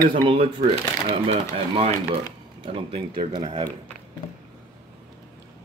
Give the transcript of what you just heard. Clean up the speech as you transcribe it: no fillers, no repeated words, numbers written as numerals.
I'm gonna look for it. I'm at mine, but I don't think they're gonna have it.